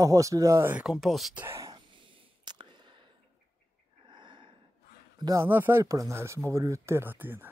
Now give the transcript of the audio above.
Ahas lilla kompost. Det är annan färg på den här som har varit ute hela tiden.